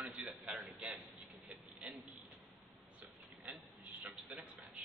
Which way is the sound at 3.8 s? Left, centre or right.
Centre.